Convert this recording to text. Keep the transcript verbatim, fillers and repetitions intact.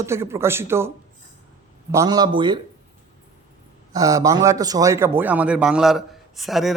থেকে প্রকাশিত বাংলা বইয়ের বাংলা একটা সহায়িকা বই, আমাদের বাংলার স্যারের।